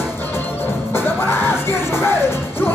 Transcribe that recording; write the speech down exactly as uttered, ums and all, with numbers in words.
Now what I ask is, you ready? You